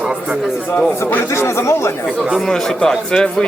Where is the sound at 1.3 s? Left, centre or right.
Left.